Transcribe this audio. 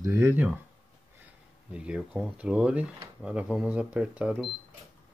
Dele, ó. Liguei o controle. Agora vamos apertar o